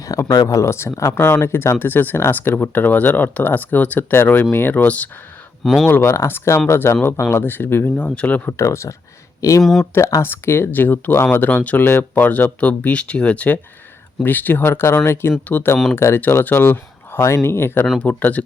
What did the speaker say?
আপনারা ভালো আছেন। আপনারা অনেকে জানতে চেয়েছেন আজকের ভুট্টার বাজার, অর্থাৎ আজকে হচ্ছে 13ই মে রোজ মঙ্গলবার। আজকে আমরা জানবো বাংলাদেশের বিভিন্ন অঞ্চলের ভুট্টার বাজার। এই মুহূর্তে আজকে যেহেতু আমাদের অঞ্চলে পর্যাপ্ত বৃষ্টি হয়েছে, বৃষ্টি হওয়ার কারণে কিন্তু তেমন গাড়ি চলাচল হয়নি, এ কারণে ভুট্টা যে